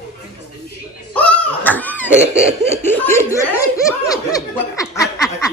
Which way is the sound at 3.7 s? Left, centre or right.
Centre.